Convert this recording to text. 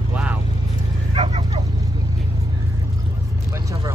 Wow. Bunch of